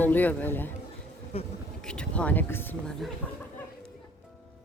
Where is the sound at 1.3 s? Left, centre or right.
Left.